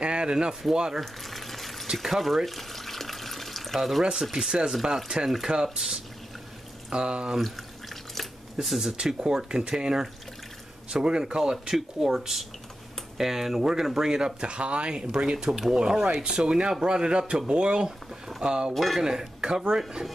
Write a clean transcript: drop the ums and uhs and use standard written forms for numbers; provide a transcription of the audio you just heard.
Add enough water to cover it. The recipe says about 10 cups. This is a 2-quart container, so we're going to call it 2 quarts, and we're going to bring it up to high and bring it to a boil. All right, so we now brought it up to a boil. We're going to cover it.